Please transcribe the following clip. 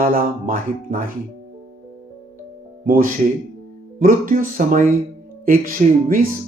माहीत नाही. मोशे मृत्यूसमयी 120.